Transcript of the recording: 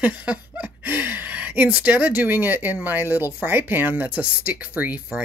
Instead of doing it in my little fry pan that's a stick-free fry